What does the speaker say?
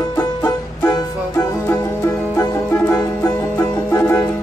Por favor.